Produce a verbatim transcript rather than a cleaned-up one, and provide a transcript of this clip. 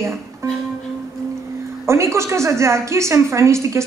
Ο Νίκος Καζαντζάκης εμφανίστηκε.